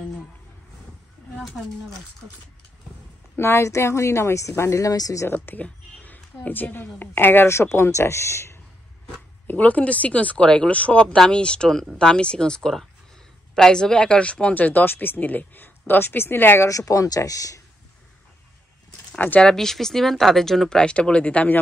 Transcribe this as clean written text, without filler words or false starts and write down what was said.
না, এটা তো এখনই নামাইছি, বান্ডিল নামাইছি ওই জায়গার থেকে। এই যে 1150। এগুলো কিন্তু সিকোয়েন্স করা, এগুলো সব দামি স্টোন, দামি সিকোয়েন্স করা। প্রাইস হবে 1150, 10 পিস নিলে, 10 পিস নিলে 1150। আর যারা 20 পিস নেবেন তাদের জন্য প্রাইসটা বলে দিই, দামি।